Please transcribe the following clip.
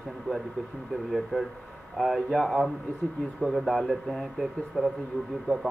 को एजुकेशन के रिलेटेड, या हम इसी चीज़ को अगर डाल लेते हैं कि किस तरह से यूट्यूब का।